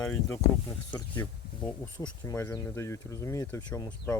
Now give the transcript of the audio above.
Навіть до крупних сортів, бо усушки майже не дають. Розумієте, в чому справа?